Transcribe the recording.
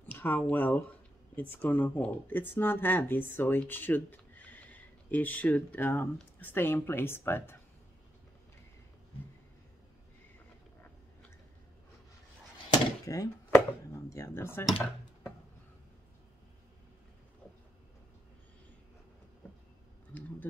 How well it's gonna hold. It's not heavy, so it should stay in place, but okay, and on the other side. The